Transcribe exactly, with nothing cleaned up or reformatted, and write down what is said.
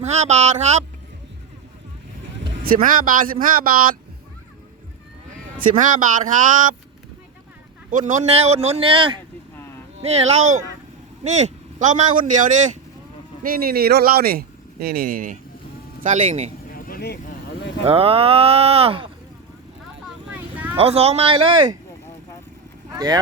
ห้าบาทครับ สิบห้าบาทสิบห้าบาท สิบห้าบาทครับ อุดหนุนแน่อุดหนุนแน่ นี่เรา นี่เรามาคนเดียวดิ นี่นี่นี่รถเรานี่ นี่นี่นี่นี่ ซาเล้งนี่ เออ เอาสองไม้เลย